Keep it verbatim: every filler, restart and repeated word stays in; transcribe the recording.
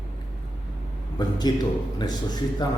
વંચિતો અને શોષિતાના.